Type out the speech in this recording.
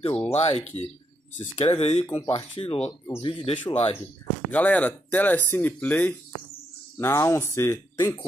Teu like, se inscreve aí, compartilha o vídeo e deixa o like. Galera, Telecine Play na A1C. Tem